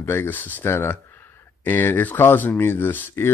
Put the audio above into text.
Vega Sustenna, and it's causing me this